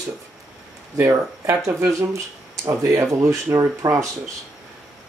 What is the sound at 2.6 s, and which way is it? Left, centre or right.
Speech, right.